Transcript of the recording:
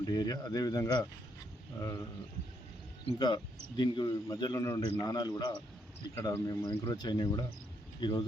Area. అదేవిధంగా ఇంకా దీనికి మధ్యలో ఉన్నటువంటి నాణాలు కూడా ఇక్కడ మేము ఎంక్రోచ్ అయినవి కూడా ఈరోజు.